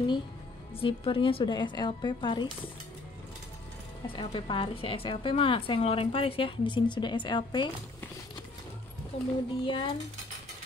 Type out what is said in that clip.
Ini zippernya sudah SLP Paris. SLP Paris ya, SLP mah Saint Laurent Paris ya. Di sini sudah SLP. Kemudian